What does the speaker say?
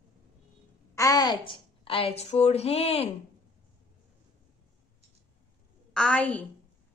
H, H for hen. I.